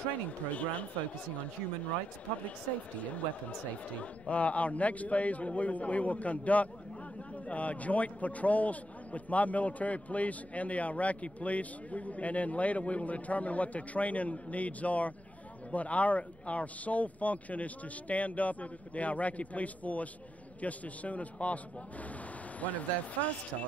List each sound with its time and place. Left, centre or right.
0.5 s a man's voice: left
2.4 s a man's voice: left
22.6 s a man's voice: left